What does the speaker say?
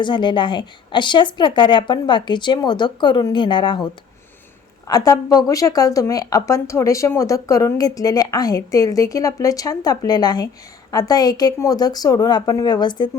झालेला आहे. अशाच प्रकारे आपण बाकीचे मोदक करून घेणार आहोत. आता बघू शकाल तुम्ही, आपण थोडेसे मोदक करून घेतलेले आहे. तेल देखील आपलं छान तापलेलं आहे. आता एक एक मोदक सोडून आपण व्यवस्थित.